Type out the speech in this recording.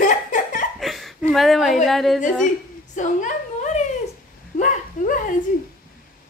Va de bailar eso. Así, son amores. Guau, guau, así.